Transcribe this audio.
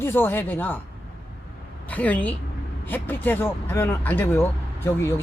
어디서 해야 되냐? 당연히 햇빛에서 하면은 안 되고요. 여기.